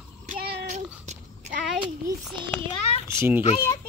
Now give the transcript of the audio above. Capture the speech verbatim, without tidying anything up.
Yang lagi siap. Sini guys.